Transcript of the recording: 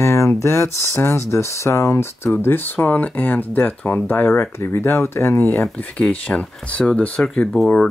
And that sends the sound to this one and that one directly without any amplification. So the circuit board